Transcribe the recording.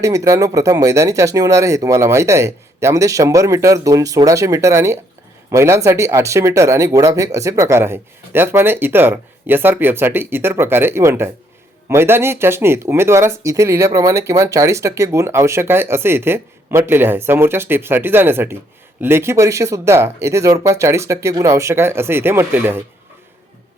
मित्रांनो, प्रथम मैदानी चाचणी होणार आहे, हे तुम्हाला माहीत आहे. त्यामध्ये 100 मीटर, 1600 मीटर आणि महिलांसाठी 800 मीटर आणि गोळाफेक असे प्रकार आहे. त्याचप्रमाणे इतर SRPFसाठी इतर प्रकारे इव्हेंट आहे. मैदानी चाचणीत उमेदवारास इथे लिहिल्याप्रमाणे किमान 40% गुण आवश्यक आहे, असे इथे म्हटलेले आहे समोरच्या स्टेपसाठी जाण्यासाठी. लेखी परीक्षेसुद्धा येथे जवळपास 40% गुण आवश्यक आहे, असे इथे म्हटलेले आहे.